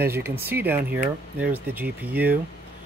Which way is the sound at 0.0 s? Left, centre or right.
Centre.